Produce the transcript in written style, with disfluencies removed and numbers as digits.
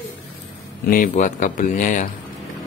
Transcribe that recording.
Ini buat kabelnya ya.